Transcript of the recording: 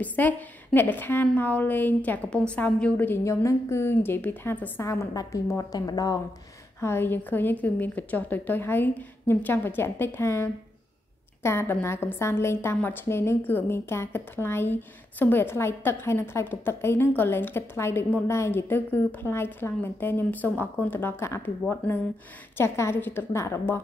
ពិសេសអ្នកដែលខានមកលេងចាកំពង់សោមយូរដូចជាខ្ញុំហ្នឹង គឺនិយាយពីថាសរសើរមិនដាច់ពីមាត់តែម្ដង។ ហើយយើងឃើញគឺមានកញ្ចុះតូចៗ ហើយខ្ញុំចង់បញ្ជាក់បន្តិចថា ការដំណើរកម្សាន្តលេងតាមមាត់ឆ្នេរហ្នឹង គឺអត់មានការគិតថ្លៃ សូម្បីតែថ្លៃទឹកហើយនិងថ្លៃបន្ទប់ទឹកអីហ្នឹងក៏លែងគិតថ្លៃដូចមុនដែរ។ និយាយទៅគឺប្លែកខ្លាំងមែនទែន។ ខ្ញុំសូមអរគុណទៅដល់ការអភិវឌ្ឍនិងចាការយកចិត្តទុកដាក់របស់